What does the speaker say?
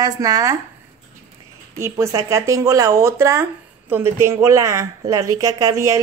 Nada. Y pues acá tengo la otra, donde tengo la rica carne. Ya.